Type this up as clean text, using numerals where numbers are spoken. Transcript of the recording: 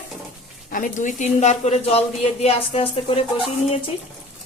আমি 2-3 বার করে জল দিয়ে দিয়ে আস্তে আস্তে করে কষিয়ে নিয়েছি।